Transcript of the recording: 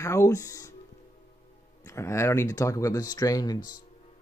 House. I don't need to talk about this strain. It's